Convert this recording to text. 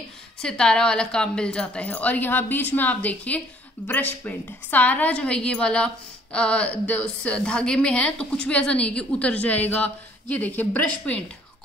सितारा वाला काम मिल जाता है। और यहाँ बीच में आप देखिए ब्रश पेंट सारा जो है ये वाला धागे में है, तो कुछ भी ऐसा नहीं है कि उतर जाएगा। ये देखिए ब्रश पेंट।